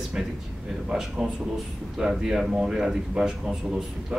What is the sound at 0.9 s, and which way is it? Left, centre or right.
A man's voice, centre.